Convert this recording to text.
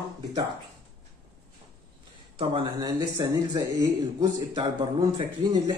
بتاعته. طبعا إحنا لسه هنلزق إيه الجزء بتاع البرلون، فاكرين اللي